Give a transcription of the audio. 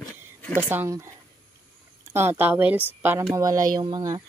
Basang towels para mawala yung mga